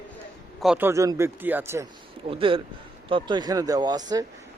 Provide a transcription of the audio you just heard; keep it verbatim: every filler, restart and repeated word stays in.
কতজন ব্যক্তি আছে, ওদের তথ্য এখানে দেওয়া আছে।